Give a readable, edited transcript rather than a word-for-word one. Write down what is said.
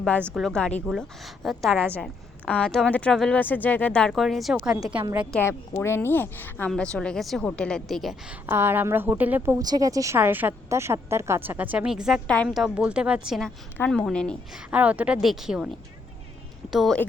বাসগুলো, গাড়িগুলো তারা যায়। তো আমাদের ট্রাভেল বাসের জায়গায় দাঁড় করিয়েছে, ওখান থেকে আমরা ক্যাব করে নিয়ে আমরা চলে গেছি হোটেলের দিকে। আর আমরা হোটেলে পৌঁছে গেছি 7:30, 7টার কাছাকাছি। আমি এক্স্যাক্ট টাইম তো বলতে পারছি না, কারণ মনে নেই আর অতটা দেখিও নি। তো।